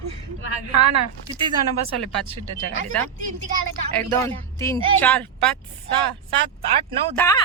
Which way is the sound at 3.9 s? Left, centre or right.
Centre.